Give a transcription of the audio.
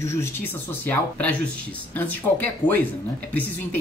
Justiça social para a justiça. Antes de qualquer coisa, né, é preciso entender